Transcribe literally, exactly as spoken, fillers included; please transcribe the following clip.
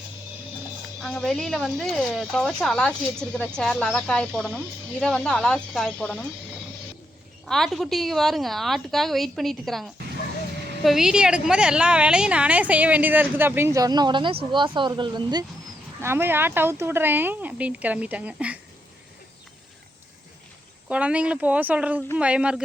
அங்கே வெளியில் வந்து துவைச்சி அலாசி வச்சுருக்கிற சேரில் அதை காய போடணும். இதை வந்து அலாசி காய போடணும். ஆட்டுக்குட்டி பாருங்க, ஆட்டுக்காக வெயிட் பண்ணிட்டு இருக்கிறாங்க. இப்போ வீடியோ எடுக்கும்போது எல்லா வேலையும் நானே செய்ய வேண்டியதாக இருக்குது அப்படின்னு சொன்ன உடனே சுகாஸ் அவர்கள் வந்து நான் போய் ஆட்டை அவுத்து விடுறேன் அப்படின்னு கிளம்பிட்டாங்க. குழந்தைங்கள போக சொல்கிறதுக்கும் பயமாக இருக்குது.